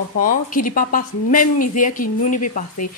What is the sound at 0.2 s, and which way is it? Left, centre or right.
A woman's voice, left.